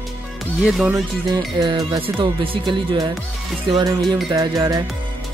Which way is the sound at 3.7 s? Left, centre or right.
Right.